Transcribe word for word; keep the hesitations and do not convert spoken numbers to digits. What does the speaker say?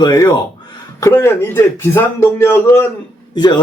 거예요. 그러면 이제 비상동력은 이제.